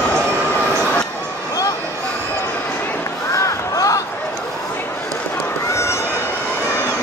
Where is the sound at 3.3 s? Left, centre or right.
Left.